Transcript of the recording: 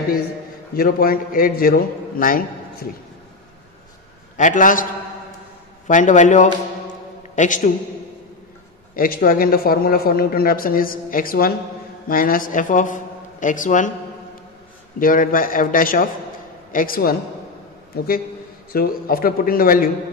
Is 0.8093. At last, find the value of x2. X2, again the formula for Newton-Raphson is x1 minus f of x1 divided by f dash of x1. Okay, so after putting the value,